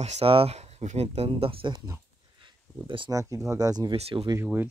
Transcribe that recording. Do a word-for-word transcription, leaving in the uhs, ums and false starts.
Passar ventando não dá certo não. Vou descendo aqui devagarzinho, ver se eu vejo ele.